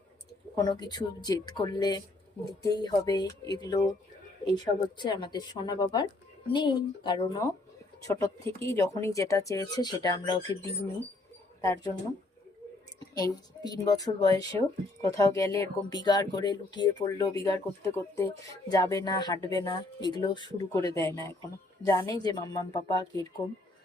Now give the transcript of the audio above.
কোনো কিছু জেদ করলে দিতেই হবে, এগুলো এইসব হচ্ছে আমাদের সোনা বাবার নেই। কারণ ও ছোটোর থেকেই যখনই যেটা চেয়েছে সেটা আমরা ওকে দিইনি, তার জন্য এই 3 বছর বয়সেও কোথাও গেলে এরকম বিগাড় করে লুকিয়ে পড়লো, বিগাড় করতে করতে যাবে না, হাঁটবে না, এগুলো শুরু করে দেয় না এখনো। জানে যে মাম্মাম পাপা কিরকম।